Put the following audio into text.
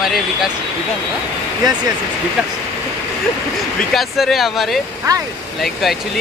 हमारे विकास, विकास ना? Yes. Vikas, Vikas sir है हमारे. Hi. Like actually.